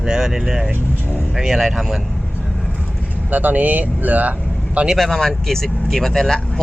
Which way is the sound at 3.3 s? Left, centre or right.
Right.